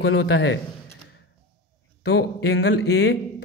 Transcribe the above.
Equal होता है। तो एंगल ए।